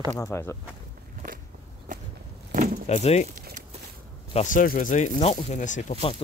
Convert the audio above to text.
Comment faire ça. C'est-à-dire, par ça, je veux dire, non, je ne sais pas.